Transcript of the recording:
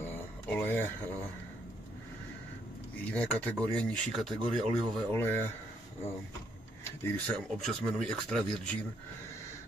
Oleje jiné kategorie, nižší kategorie olivové oleje, i když se občas jmenují extra virgin.